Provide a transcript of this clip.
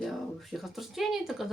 Всех астрочтений, то.